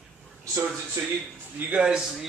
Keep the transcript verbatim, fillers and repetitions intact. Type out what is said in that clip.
So, so you you guys.